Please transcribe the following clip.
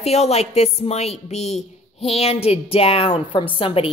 Feel like this might be handed down from somebody.